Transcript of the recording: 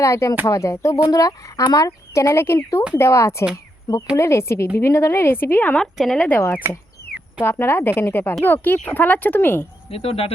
Item খাওয়া যায়। তো বন্ধুরা, আমার চ্যানেলে কিন্তু দেওয়া আছে বকফুলের রেসিপি, বিভিন্ন ধরনের রেসিপি আমার চ্যানেলে দেওয়া আছে, তো আপনারা দেখে নিতে পারেন। গো, কী ফালাচ্ছ তুমি? এই তো ডাটা।